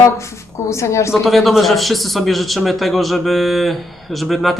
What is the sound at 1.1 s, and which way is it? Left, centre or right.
Speech, centre.